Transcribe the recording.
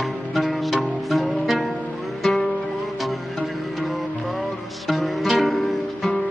Can just go far away. We'll take it up outer space.